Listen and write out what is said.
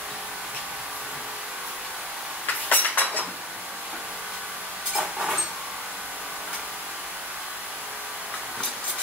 (no speech)